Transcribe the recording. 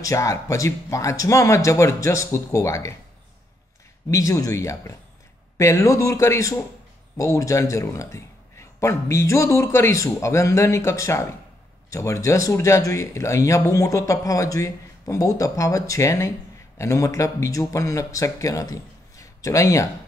ચાર, પછી પાંચમામાં જબરજસ્ત કૂદકો વાગે. બીજું જોઈએ આપણે. પહેલો દૂર કરીશું, બહુ ઉર્જાની જરૂર નથી, પણ બીજો દૂર કરીશું, હવે અંદરની કક્ષા આવી, જબરજસ્ત ઉર્જા જોઈએ. એટલે અહીંયા બહુ મોટો તફાવત જોઈએ, પણ બહુ તફાવત છે નહીં. એનો મતલબ બીજું પણ શક્ય નથી. ચલો, અહીંયા.